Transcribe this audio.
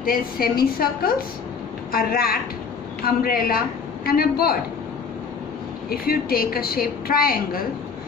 There's semicircles, a rat, umbrella and a bird. If you take a shape triangle,